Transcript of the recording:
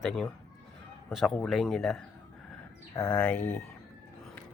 Kita nyo, kung sa kulay nila ay.